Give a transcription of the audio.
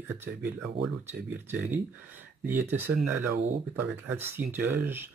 التعبير الأول والتعبير الثاني ليتسنى له بطبيعة الحال استنتاج.